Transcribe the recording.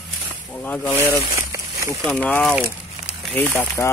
Olá, galera do canal Rei da Casa.